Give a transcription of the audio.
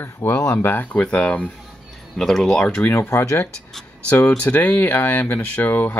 Well, I'm back with another little Arduino project. So today I am going to show how